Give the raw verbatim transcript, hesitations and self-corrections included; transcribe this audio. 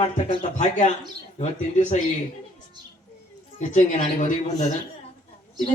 ಮಾಡ್ತಕ್ಕಂಥ ಭಾಗ್ಯ ಇವತ್ತಿನ ದಿವಸ ಈ ಕಿಚ್ಚಂಗಿ ನಾಡಿಗೆ ಒದಗಿ ಬಂದದ. ಇದು.